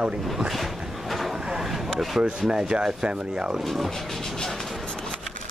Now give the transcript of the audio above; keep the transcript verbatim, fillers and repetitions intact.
Outing. The first Magi family outing.